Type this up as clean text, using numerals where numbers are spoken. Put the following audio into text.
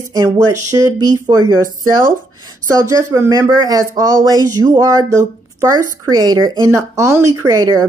And what should be for yourself. So just remember, as always, you are the first creator and the only creator of